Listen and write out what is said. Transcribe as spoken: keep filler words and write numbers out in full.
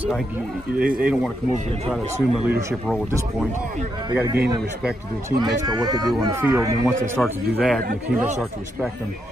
I think you, they don't want to come over here and try to assume a leadership role at this point. They got to gain the respect of their teammates by what they do on the field, and then once they start to do that, and the teammates start to respect them,